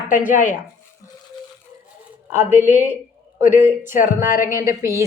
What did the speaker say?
കട്ടൻ ചായ, അതിൽ ഒരു ചെറുനാരങ്ങേന്റെ പീസ്.